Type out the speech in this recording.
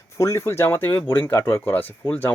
Fully full জামাতে এভাবে boring cutwork করা আছে, ফুল জামা।